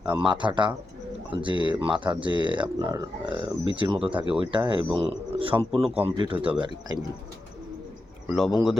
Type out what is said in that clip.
মাথাটা, যে মাথার যে আপনার বিচির মতো থাকে ওইটা, এবং সম্পূর্ণ কমপ্লিট হতে হবে আর কি। I mean লবঙ্গ।